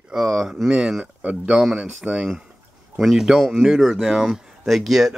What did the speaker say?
men a dominance thing. When you don't neuter them, they get.